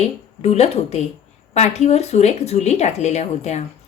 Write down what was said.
डुलत होते. पाठीवर सुरेख झुली टाकलेल्या होत्या.